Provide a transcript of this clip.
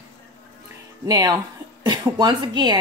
Now, once again,